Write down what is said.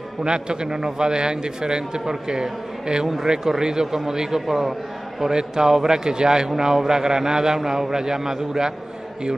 Un acto que no nos va a dejar indiferentes porque es un recorrido, como digo, por esta obra que ya es una obra granada, una obra ya madura y